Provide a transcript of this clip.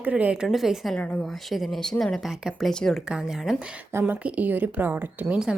Ready ആയിട്ടുണ്ട്. Face നല്ലോണം wash ചെയ്തതിന് ശേഷം നമ്മുടെ പാക്ക് അപ്ലൈ ചെയ്ത് കൊടുക്കാവുന്നതാണ്. നമുക്ക് ഈ ഒരു പ്രോഡക്റ്റ് മീൻസ്.